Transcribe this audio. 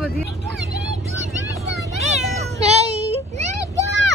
Hey.